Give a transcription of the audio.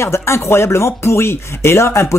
Incroyablement pourrie. Et là,